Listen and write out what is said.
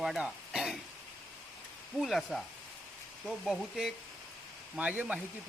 वाडा पूल आसा तो बहुतेक माझे माहिती.